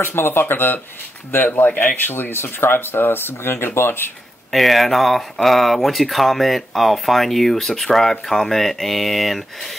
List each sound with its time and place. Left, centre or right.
0.0 s speech: left
4.5 s speech: centre